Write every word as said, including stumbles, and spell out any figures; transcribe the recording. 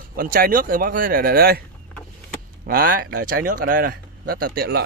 Còn chai nước thì bác có thể để ở đây. Đấy, để chai nước ở đây này, rất là tiện lợi.